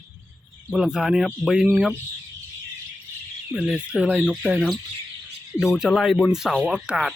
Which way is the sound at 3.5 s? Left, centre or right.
Centre.